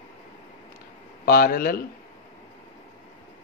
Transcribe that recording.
Parallel.